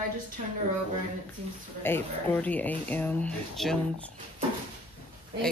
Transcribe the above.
I just turned her over and it seems to recover. 8:40 a.m. June.